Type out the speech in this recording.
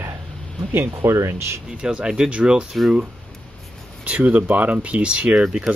Might be in quarter inch. Details, I did drill through to the bottom piece here because